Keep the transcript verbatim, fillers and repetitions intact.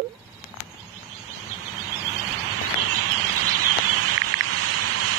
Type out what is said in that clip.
(no speech)